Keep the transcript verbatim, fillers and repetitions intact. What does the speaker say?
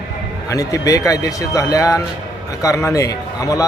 आणि ती बेकायदेशीर झाल्या कारणाने आम्हाला.